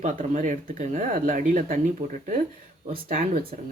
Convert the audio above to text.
பாத்திரம் மாதிரி எடுத்துக்கோங்க. அதில் அடியில் தண்ணி போட்டுட்டு ஒரு ஸ்டாண்ட் வச்சுருங்க.